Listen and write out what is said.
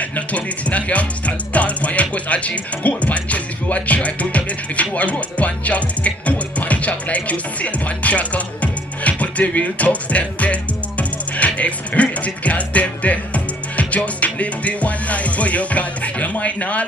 Not turn it in a car, stand tall for your quest, achieve goal punches. If you are drive to your best, if you are run punch up, get goal punch up like you sail punch tracker. But the real talks them there, X-rated girl them there. Just live the one life for you got. You might not.